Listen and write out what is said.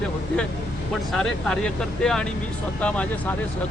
होते, पण सारे कार्यकर्ते आणि मी स्वतः माझे सारे.